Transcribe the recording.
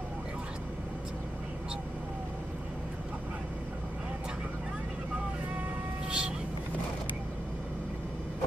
これ。